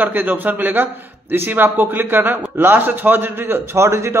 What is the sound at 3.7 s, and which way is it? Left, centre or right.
Speech, right.